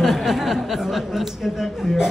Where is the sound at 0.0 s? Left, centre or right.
Centre.